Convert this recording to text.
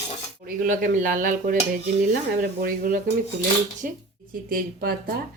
বড়িগুলোকে আমি লাল লাল করে ভেজে নিলাম। এবারে বড়িগুলোকে আমি তুলে নিচ্ছি। দিচ্ছি তেজপাতা।